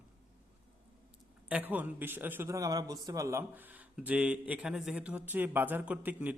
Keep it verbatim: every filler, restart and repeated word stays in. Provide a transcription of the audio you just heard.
এখন সুতরাং আমরা বুঝতে পারলাম যে এখানে যেহেতু হচ্ছে বাজার কর্তৃক।